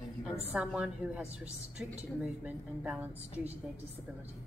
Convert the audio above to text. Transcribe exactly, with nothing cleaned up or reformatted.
And someone who has restricted movement and balance due to their disability.